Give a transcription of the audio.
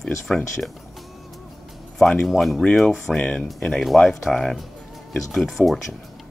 Is friendship. Finding one real friend in a lifetime is good fortune.